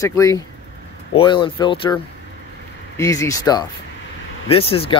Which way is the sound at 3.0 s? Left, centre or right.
Centre.